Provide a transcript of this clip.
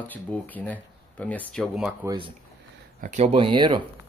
Notebook, né? Pra me assistir alguma coisa. Aqui é o banheiro.